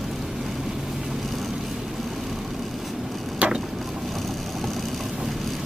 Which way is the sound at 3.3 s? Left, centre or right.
Right.